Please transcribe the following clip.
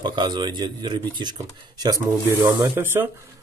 Показываю ребятишкам. Сейчас мы уберем это все.